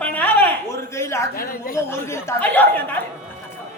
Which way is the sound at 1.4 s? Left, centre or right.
Left.